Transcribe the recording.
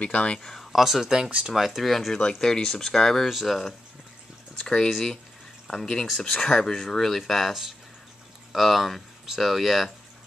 Be coming. Also, thanks to my 330 subscribers. It's crazy. I'm getting subscribers really fast. So yeah.